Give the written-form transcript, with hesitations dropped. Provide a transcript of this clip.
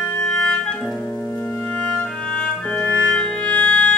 (no speech)